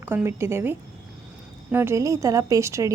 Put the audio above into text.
ಇಟ್ಕೊಂಡ್ಬಿಟ್ಟಿದ್ದೇವೆ. ನೋಡಿರಿ, ಇಲ್ಲಿ ಈ ಥರ ಪೇಸ್ಟ್ ರೆಡಿ.